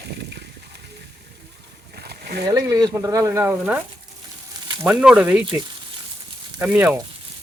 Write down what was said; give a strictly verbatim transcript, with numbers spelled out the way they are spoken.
இந்த இலைங்களை யூஸ் பண்ணுறதுனால என்ன ஆகுதுன்னா மண்ணோட வெயிட்டு கம்மியாகும்.